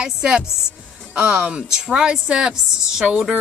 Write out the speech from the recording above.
Biceps, triceps, shoulder.